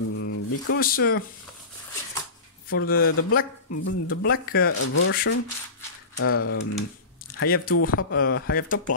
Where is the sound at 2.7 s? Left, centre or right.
Left.